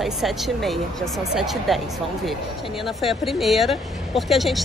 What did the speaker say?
Às 7:30, já são 7:10, vamos ver. A Nina foi a primeira, porque a gente